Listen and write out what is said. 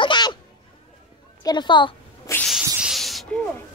Okay. It's gonna fall. Cool.